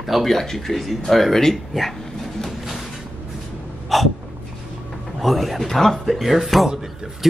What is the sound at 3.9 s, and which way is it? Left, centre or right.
Gasp, centre.